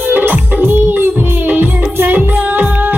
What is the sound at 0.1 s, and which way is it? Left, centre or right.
Music, right.